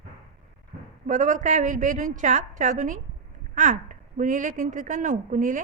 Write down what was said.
बरोबर काय होईल? बे दोन चार, चार दोन्ही आठ, गुणिले तीन त्रिक नऊ, गुणिले.